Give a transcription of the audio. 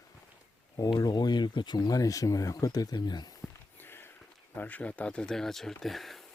5월 5일 그 중간에 심어요. 그때 되면 날씨가 따뜻해가 절대.